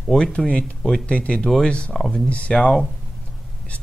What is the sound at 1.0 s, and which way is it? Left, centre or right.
Speech, left.